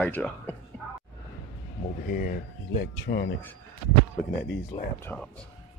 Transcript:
Right, y'all. I'm over here, electronics, looking at these laptops.